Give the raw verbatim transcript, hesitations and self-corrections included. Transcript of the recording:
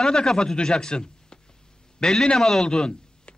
Bana da kafa tutacaksın. Belli ne mal olduğun.